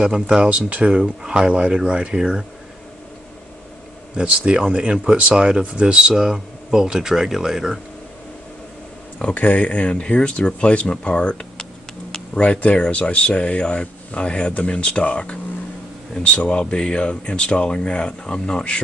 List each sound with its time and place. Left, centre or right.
0.0 s speech: centre
4.5 s speech: centre
9.2 s speech: left